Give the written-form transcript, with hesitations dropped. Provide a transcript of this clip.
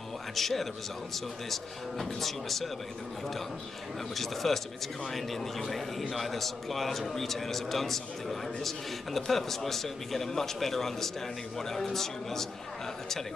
And share the results of this consumer survey that we've done, which is the first of its kind in the UAE. Neither suppliers or retailers have done something like this, and the purpose was so we get a much better understanding of what our consumers are telling.